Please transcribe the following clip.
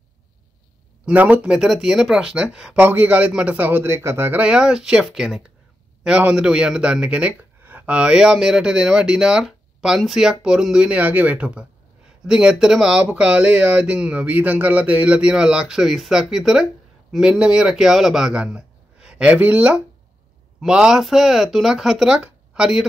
නමුත් මෙතන තියෙන ප්‍රශ්න පහුගිය කාලෙත් මට සහෝදරයෙක් කතා කරා. එයා ෂෙෆ් කෙනෙක්. එයා හොඳට උයන්න දන්න කෙනෙක්. එයා මේ රටට එනවා ඩිනාර් 500ක් පොරොන්දු වෙන එයාගේ වැටුප. ඉතින් ඇත්තටම ආපු කාලේ එයා ඉතින් වියදම් කරලා ඇවිල්ලා තියෙනවා ලක්ෂ 20ක් විතර මෙන්න මේ රැකියාව ලබා ගන්න. ඇවිල්ලා මාස 3ක් 4ක් හරියට.